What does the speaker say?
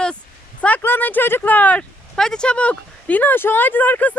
Saklanın çocuklar. Hadi çabuk. Lina şu ağacın arkasına.